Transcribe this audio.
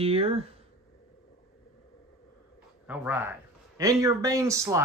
Here. All right. In your main slot,